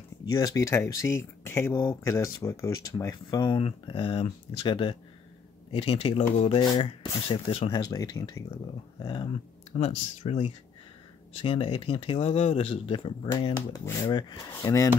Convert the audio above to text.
USB Type-C cable, because that's what goes to my phone. It's got the AT&T logo there. Let's see if this one has the AT&T logo. I'm not really seeing the AT&T logo. This is a different brand, but whatever. And then